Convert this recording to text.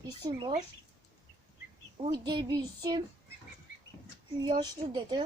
İsim var. O diye bir isim. Yaşlı dede.